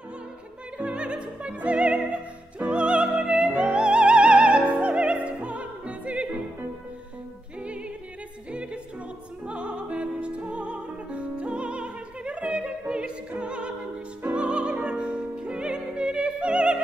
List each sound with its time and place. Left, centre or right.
0.7 s music: right
7.6 s music: right
9.5 s music: right